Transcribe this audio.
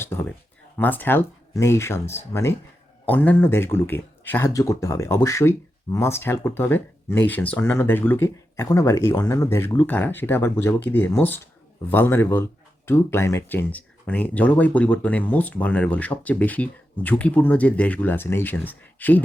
হবে। Must help Nations মানে অন্যান্য দেশগুলোকে সাহায্য করতে হবে। অবশ্যই মাস্ট হেল্প করতে হবে নেশনস, অন্যান্য দেশগুলোকে। এখন আবার এই অন্যান্য দেশগুলো কারা সেটা আবার বোঝাবো কি দিয়ে? Most vulnerable to climate change, মানে জলবায়ু পরিবর্তনে মোস্ট ভালনারেবল, সবচেয়ে বেশি ঝুঁকিপূর্ণ যে দেশগুলো আছে, নেশনস, সেই।